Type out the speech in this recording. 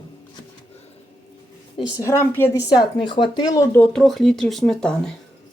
Десь грам 50 не хватило до 3 літрів сметани.